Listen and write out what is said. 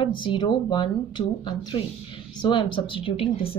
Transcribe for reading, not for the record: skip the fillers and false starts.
0, 1, 2 and 3. So I am substituting this.